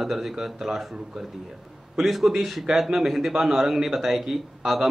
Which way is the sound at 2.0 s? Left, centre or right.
Centre.